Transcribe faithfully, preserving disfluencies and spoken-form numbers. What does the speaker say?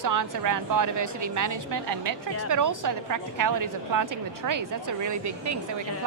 Science around biodiversity management and metrics, Yeah. but also the practicalities of planting the trees. That's a really big thing. So we can